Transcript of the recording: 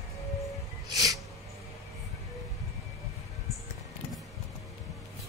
(no speech)